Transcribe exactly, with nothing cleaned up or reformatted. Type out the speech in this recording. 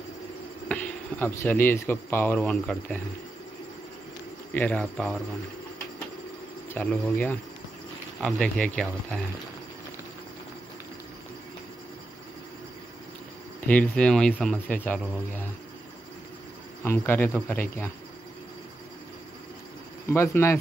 अब चलिए इसको पावर ऑन करते हैं। ये रहा पावर ऑन, चालू हो गया। अब देखिए क्या होता है, फिर से वही समस्या चालू हो गया है। हम करें तो करें क्या, बस मैं।